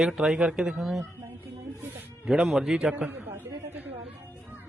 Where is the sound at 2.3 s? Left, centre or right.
Centre.